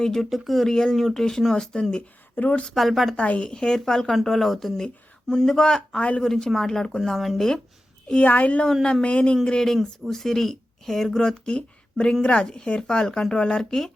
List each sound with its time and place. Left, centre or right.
0.0 s speech: centre
2.3 s speech: left
2.7 s speech: centre
3.2 s speech: left
6.0 s speech: left
6.2 s speech: centre
8.2 s speech: left; by 11.3 s centre
11.4 s speech: left